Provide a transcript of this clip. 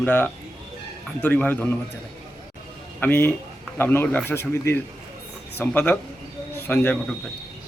আমরা আন্তরিকভাবে ধন্যবাদ জানাই। আমি লাভনগর ব্যবসা সমিতির সম্পাদক সঞ্জয় বটব্যাল।